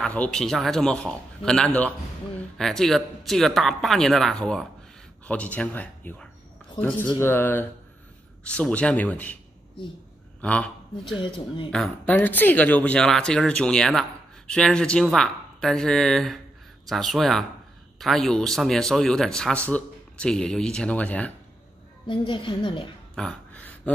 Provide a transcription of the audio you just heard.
头品相还这么好，很难得。哎，这个大8年的大头啊，好几千块一块，能值个四五千没问题。啊，那这也中哎。嗯，但是这个就不行了，这个是9年的，虽然是金发，但是咋说呀？它有上面稍微有点擦丝，这也就1000多块钱。那你再看那俩。啊。